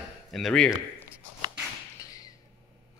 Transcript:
In the rear.